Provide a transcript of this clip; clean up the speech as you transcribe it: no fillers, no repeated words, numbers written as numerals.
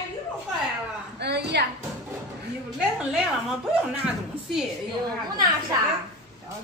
你又回来了？嗯，姨。你来上来了吗？不用拿东西。不拿啥。